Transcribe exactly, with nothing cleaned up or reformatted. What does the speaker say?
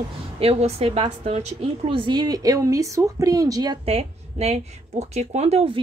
Eu gostei bastante, inclusive eu me surpreendi até, né? Porque quando eu vi